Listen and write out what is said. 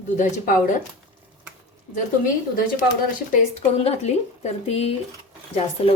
दुधाची पावडर. जर तुम्ही दुधाची पावडर अशी पेस्ट करून घातली तर ती जास्त लवकर.